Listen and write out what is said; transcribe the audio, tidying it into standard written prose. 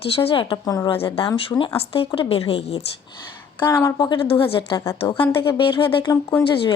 25,000, একটা 15,000। দাম শুনে আস্তে করে বের হয়ে গিয়েছি, কারণ আমার পকেটে 2,000 টাকা। তো ওখান থেকে বের হয়ে দেখলাম কুঞ্জ।